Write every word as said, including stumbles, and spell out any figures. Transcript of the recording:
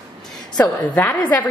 So that is everything.